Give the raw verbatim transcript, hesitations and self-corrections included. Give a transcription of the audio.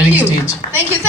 You. Stage. Thank you.